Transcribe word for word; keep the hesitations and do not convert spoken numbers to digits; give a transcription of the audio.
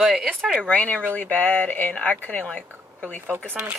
But it started raining really bad and I couldn't like really focus on the